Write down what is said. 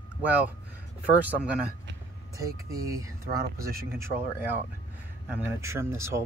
Well, first I'm gonna take the throttle position controller out. I'm gonna trim this whole